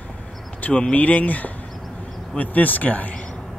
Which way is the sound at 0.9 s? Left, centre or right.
Left.